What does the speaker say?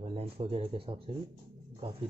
Length वगैरह के हिसाब से भी काफ़ी।